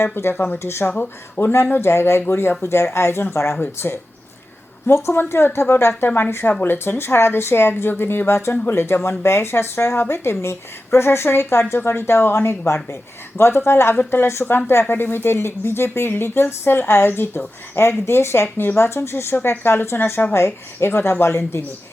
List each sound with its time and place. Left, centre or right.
0.0 s speech: left
0.9 s speech: left
4.9 s speech: left